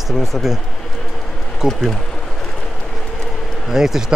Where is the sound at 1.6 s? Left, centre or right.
Centre.